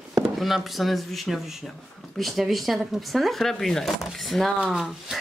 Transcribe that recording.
Tu napisane jest wiśnia, wiśnia. Wiśnia, wiśnia, tak napisane? Hrabina jest napisane. No.